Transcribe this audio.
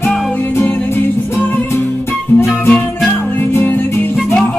Я ненавижу свой рок-н-ролл, я ненавижу свой.